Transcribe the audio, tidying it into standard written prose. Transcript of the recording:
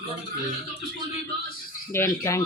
Then thank.